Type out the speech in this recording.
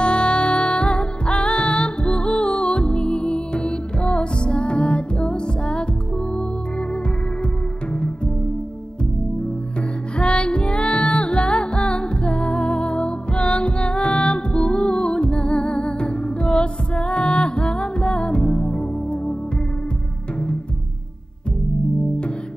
Ampuni dosa-dosaku. Hanyalah Engkau pengampunan dosa hamba-Mu.